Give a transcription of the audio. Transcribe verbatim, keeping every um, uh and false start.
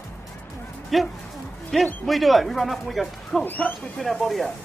Yeah, yeah, we do it. We run up and we go, cool, touch, we turn our body out.